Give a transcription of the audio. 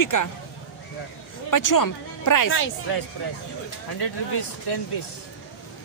Почем? Price? Price. 100 rupees, 10 piece.